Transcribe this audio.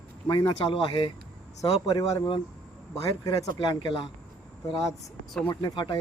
महिना चालू आहे. सहपरिवार मिळून बाहेर फिरायचा प्लॅन केला, तर आज सोमाटणे फाटा.